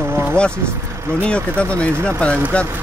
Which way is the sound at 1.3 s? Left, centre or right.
Centre.